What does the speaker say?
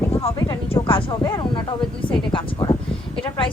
হবে, এটা নিচেও কাজ হবে, আর ওড়নাটা হবে দুই সাইডে কাজ করা। এটা প্রাইস।